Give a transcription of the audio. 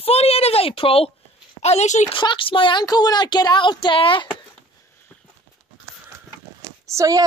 Before the end of April, I literally cracked my ankle when I get out of there. So yeah,